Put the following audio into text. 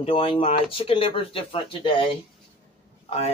Doing my chicken livers different today. I